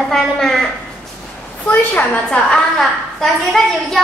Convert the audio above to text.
翻啊嘛。灰長襪就啱啦，但記得要。